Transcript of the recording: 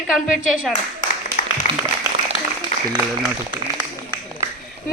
Complete చేశాను. పిల్లల నోటి.